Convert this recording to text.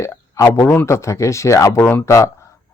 আবরণটা থাকে, সে আবরণটা।